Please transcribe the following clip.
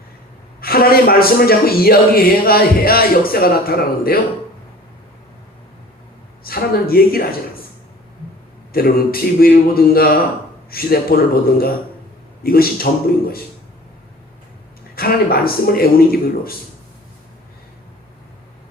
하나님의 말씀을 자꾸 이야기해야 해야 역사가 나타나는데요. 사람들은 얘기를 하지 않습니다. 때로는 TV를 보든가 휴대폰을 보든가 이것이 전부인 것입니다. 하나님 말씀을 외우는 게 별로 없습니다.